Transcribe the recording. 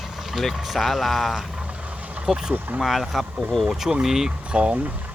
เหล็กศาลา พบสุขมาแล้วครับ โอ้โห ช่วงนี้ของ